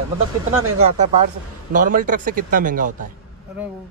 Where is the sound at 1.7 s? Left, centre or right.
Right.